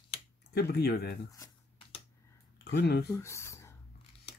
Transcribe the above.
Cabriolel. Grenousse.